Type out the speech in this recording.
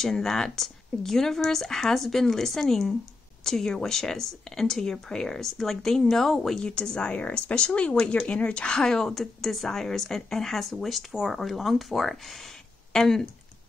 That universe has been listening to your wishes and to your prayers. Like, they know what you desire, especially what your inner child desires and has wished for or longed for. And